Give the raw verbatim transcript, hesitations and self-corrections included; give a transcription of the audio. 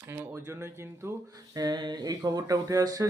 ওই জন্যই কিন্তু এই খবরটা উঠে আসছে।